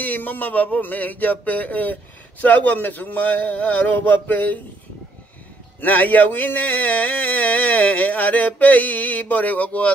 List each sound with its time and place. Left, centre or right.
0.0 s speech: left
5.8 s speech: left